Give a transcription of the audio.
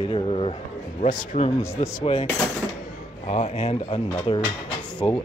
Restrooms this way, and another full